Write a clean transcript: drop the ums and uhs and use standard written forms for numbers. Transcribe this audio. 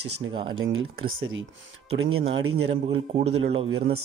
ശിശ്നിക അല്ലെങ്കിൽ ക്രിസരി തുടങ്ങിയ നാഡീഞരമ്പുകൾ കൂടുതലുള്ള ഉയർന്ന.